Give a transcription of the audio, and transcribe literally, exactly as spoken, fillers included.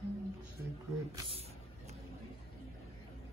Secret.